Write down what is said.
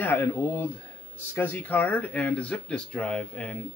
Yeah, an old SCSI card and a zip disk drive, and